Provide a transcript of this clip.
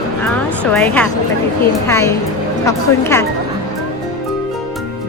อ๋อ สวยค่ะ ปฏิทินไทย ขอบคุณค่ะ